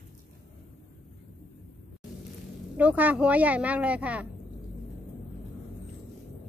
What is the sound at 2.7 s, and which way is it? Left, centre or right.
Speech, centre.